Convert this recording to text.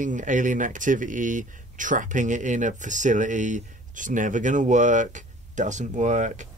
Alien activity, trapping it in a facility, just never going to work, doesn't work.